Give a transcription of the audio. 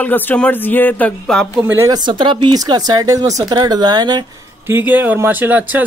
Customers ये तक आपको मिलेगा 17 पीस का सेट है, इसमें 17 डिज़ाइन है, ठीक है। और माशाल्लाह अच्छा।